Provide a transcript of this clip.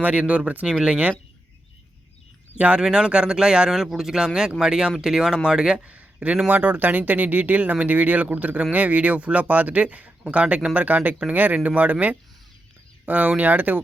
மாதிரி எந்த ஒரு பிரச்சனையும் இல்லைங்க. யார் வேணாலும் கறந்துக்கலாம், யார் வேணாலும் பிடிச்சிக்கலாமுங்க. மடியாமல் தெளிவான மாடுங்க. ரெண்டு மாட்டோட தனித்தனி டீட்டெயில் நம்ம இந்த வீடியோவில் கொடுத்துருக்குறோங்க. வீடியோ ஃபுல்லாக பார்த்துட்டு உங்கள் contact number contact பண்ணுங்கள். ரெண்டு மாடுமே உனி அடுத்து.